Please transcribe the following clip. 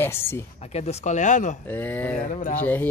Aqui é dos coreanos? É, GRS.